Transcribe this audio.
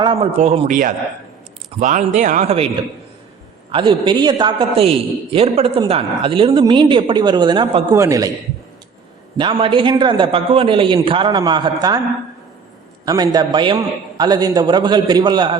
வாழாமல் போக முடியாது, வாழ்ந்தே ஆக வேண்டும். அது பெரிய தாக்கத்தை ஏற்படுத்தும் தான். அதிலிருந்து மீண்டு எப்படி வருவதுனா பக்குவ நிலை. நாம் அடைகின்ற அந்த பக்குவ நிலையின் காரணமாகத்தான் நம்ம இந்த பயம் அல்லது இந்த உறவுகள்.